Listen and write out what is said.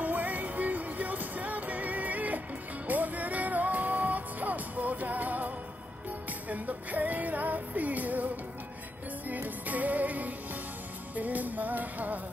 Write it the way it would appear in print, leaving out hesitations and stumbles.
Way you used to be, or did it all tumble down? And the pain I feel is here to stay in my heart.